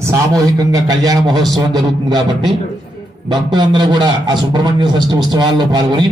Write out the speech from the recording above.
సామూహికంగా కళ్యాణ మహోత్సవం జరుగుతుంది కాబట్టి భక్తులందరూ కూడా ఆ సుబ్రహ్మణ్య షష్ఠి ఉత్సవాల్లో పాల్గొని.